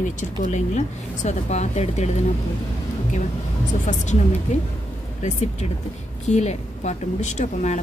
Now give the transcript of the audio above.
வச்சுருக்கோம் இல்லைங்களா? ஸோ அதை பார்த்து எடுத்து எழுதுனா போதும். ஓகேவா? ஸோ ஃபஸ்ட்டு நம்மளுக்கு ரெசிப்ட் எடுத்து கீழே பார்ட்டு முடிச்சுட்டு அப்போ மேலே.